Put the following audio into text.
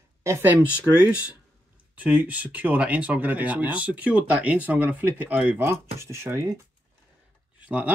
FM screws to secure that in. So I'm going to do that now. We've secured that in, so I'm going to flip it over just to show you, just like that.